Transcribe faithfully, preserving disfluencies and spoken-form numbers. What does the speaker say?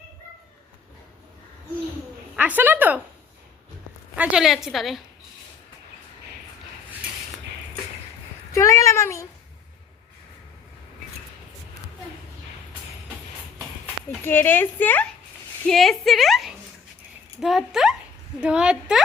আসছো না তো? আর চলে যাচ্ছি তাহলে, চলে গেলাম আমি। কে রে এসছে? কে এসছে রে? ধর তো, ধর তো।